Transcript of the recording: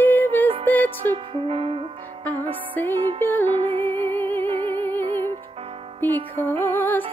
Is there to prove our Savior lived? Because